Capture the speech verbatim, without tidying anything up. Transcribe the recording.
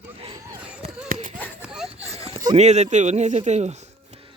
নিয়ে যেতে হইব, নিয়ে যেতে হইব।